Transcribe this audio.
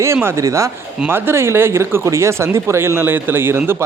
அதே மாதிரி தான் மதுரையில் இருக்கக்கூடிய சந்திப்பு ரயில் நிலையத்தில் இருந்து